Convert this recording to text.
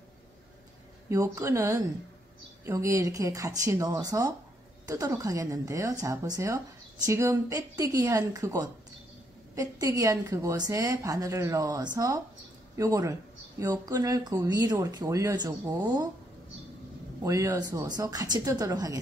요 끈은 여기 이렇게 같이 넣어서 뜨도록 하겠는데요. 자, 보세요. 지금 빼뜨기 한 그곳에 바늘을 넣어서 요 끈을 그 위로 이렇게 올려주고 올려줘서 같이 뜨도록 하겠습니다.